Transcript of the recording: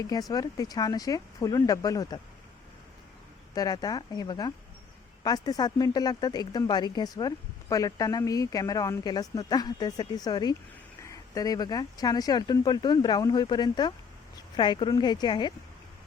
गॅसवर ते छान असे फुलून डब्बल होतात. तर आता हे बघा, 5 ते 7 मिनटं लागतात एकदम बारीक गॅसवर. पलटताना मी कॅमेरा ऑन केलाच नव्हता, त्यासाठी सॉरी. तर हे बघा, छान असे अलटून पलटून ब्राऊन होईपर्यंत फ्राय करून घ्यायचे आहेत.